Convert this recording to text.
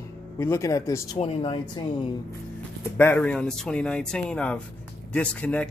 We're looking at this 2019, the battery on this 2019, I've disconnected.